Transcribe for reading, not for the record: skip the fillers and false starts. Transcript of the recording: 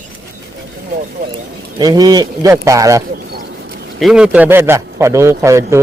นี่พี่ยกป่าเหรอ พี่มีตัวเบ็ดป่ะ ขอดู